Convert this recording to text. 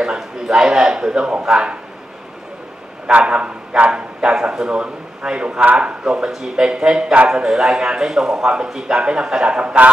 มันคือร้ายแรงคือเรื่องของการ สนับสนุนให้ลูกค้าลงบัญชีเป็นเท็จการเสนอรายงานไม่ตรงกับความเป็นจริงการไม่ทำกระดาษทำกา